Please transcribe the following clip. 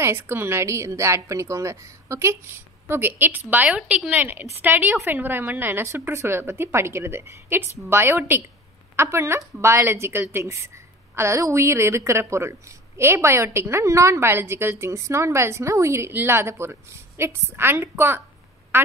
எஸ்க்கு முன்னாடி வந்து ஆட் பண்ணிக்கோங்க. Okay, it's பயோட்டிக்னா என்ன? ஸ்டடி ஆஃப் என்விரான்மெண்ட்னா என்ன? சுற்றுச்சூழலை பற்றி படிக்கிறது. It's biotic அப்படின்னா பயாலஜிக்கல் திங்ஸ், அதாவது உயிர் இருக்கிற பொருள். ஏபயோட்டிக்னா நான் பயாலஜிக்கல் திங்ஸ், நான் பயாலஜிக்கல்னா உயிர் இல்லாத பொருள். It's and.